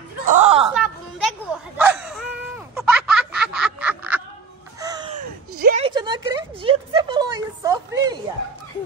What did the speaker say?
Ó. Sua bunda é gorda. Gente, eu não acredito que você falou isso, Sofia.